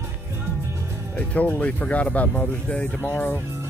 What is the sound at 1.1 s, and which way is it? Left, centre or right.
Speech, left.